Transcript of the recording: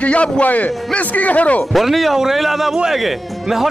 Yaab waaye, ma iskiga xiro. Warniyahow, Raila adaab u ege. Ma.